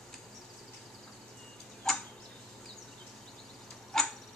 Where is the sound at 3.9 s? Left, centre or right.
Centre.